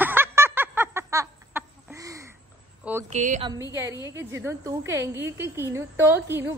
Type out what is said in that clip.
Okay, अम्मी कह रही है कि जदों तू कहेंगी कि कीनू तो कीनू।